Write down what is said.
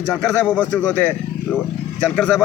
जानकर साहेब उपस्थित होते. जानकर साहेब.